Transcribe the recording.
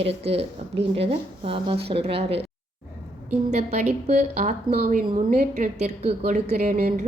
இருக்குது அப்படின்றத பாபா சொல்கிறாரு. இந்த படிப்பு ஆத்மாவின் முன்னேற்றத்திற்கு கொடுக்கிறேன் என்று.